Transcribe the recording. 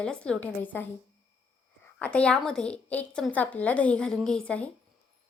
Slow ठेवायचं आहे. आता यामध्ये 1 चमचा आपल्याला दही घालून घ्यायचं आहे.